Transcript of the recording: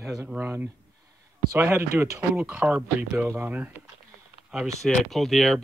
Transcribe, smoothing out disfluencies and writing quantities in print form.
Hasn't run. So I had to do a total carb rebuild on her. Obviously, I pulled the air.